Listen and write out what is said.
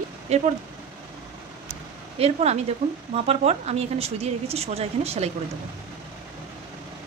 এরপর আমি দেখুন মাপার পর আমি এখানে সুই দিয়ে রেখেছি, সোজা এখানে সেলাই করে দেবো।